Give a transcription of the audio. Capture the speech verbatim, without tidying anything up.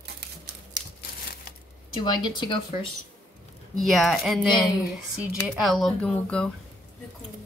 Do I get to go first? Yeah, and then Yay. C J, uh, Logan will go.